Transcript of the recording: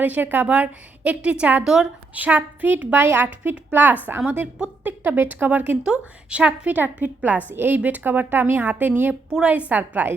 বালিশের কাভার, একটি চাদর, 7 feet by 8 feet plus. আমাদের প্রত্যেকটা বেড কাভার কিন্তু 7 fit 8 fit plus. এই বেড কাভারটা আমি হাতে নিয়ে পুরাই সারপ্রাইজ।